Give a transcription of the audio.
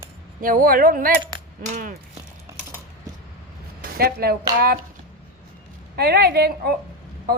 เดี๋ยวหัวล้นเม็ด เสร็จแล้วครับ ไอ้ไรเด้ง เอา